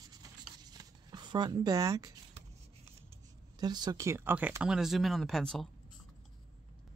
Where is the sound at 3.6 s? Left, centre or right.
Centre.